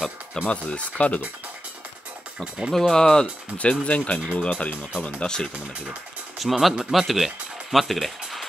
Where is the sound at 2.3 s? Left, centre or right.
Centre.